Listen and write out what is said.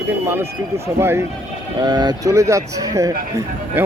মানুষ কিন্তু সবাই চলে যাচ্ছে।